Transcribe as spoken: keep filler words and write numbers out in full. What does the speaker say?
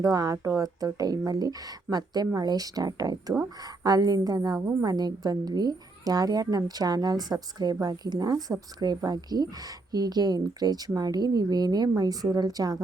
Auto ಹತ್ತೋ ಟೈಮಲ್ಲಿ ಮತ್ತೆ ಮಳೆ ಸ್ಟಾರ್ಟ್ ಆಯಿತು. ಅಲ್ಲಿಂದ ನಾವು ಮನೆಗೆ ಬಂದ್ವಿ. ಯಾರ್ಯಾರು ನಮ್ಮ ಚಾನಲ್ ಸಬ್ಸ್ಕ್ರೈಬ್ ಆಗಿಲ್ಲ, ಸಬ್ಸ್ಕ್ರೈಬ್ ಆಗಿ, ಹೀಗೆ ಎನ್ಕರೇಜ್ ಮಾಡಿ. ನೀವೇನೇ ಮೈಸೂರಲ್ಲಿ ಜಾಗ.